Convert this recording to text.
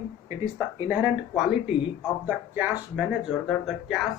It is the inherent quality of the cash manager that the cash